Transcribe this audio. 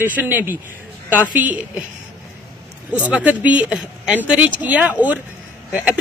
ने भी काफ़ी उस वक्त भी एनकरेज किया और।